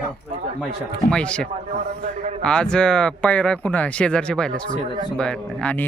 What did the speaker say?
महिषा. आज पायरा कुणा शेजारच्या बायला? बर, आणि.